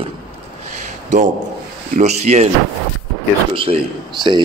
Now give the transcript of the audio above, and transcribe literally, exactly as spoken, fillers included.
Donc, le ciel, qu'est-ce que c'est? C'est